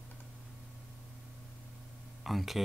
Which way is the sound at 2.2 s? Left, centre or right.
Centre.